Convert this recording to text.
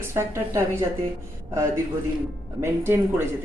ফ্যাক্টরটা আমি যাতে দীর্ঘদিন মেনটেন করে যেতে।